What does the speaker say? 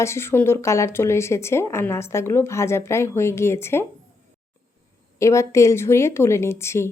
পাশে সুন্দর কালার চলে এসেছে আর নাস্তাগুলো ভাজা প্রায় হয়ে গিয়েছে। এবার তেল ঝরিয়ে তুলে নিচ্ছি।